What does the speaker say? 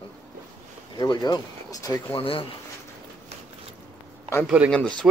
Here we go. Let's take one in. I'm putting in the